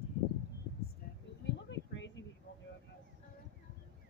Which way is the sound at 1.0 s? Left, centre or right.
Left.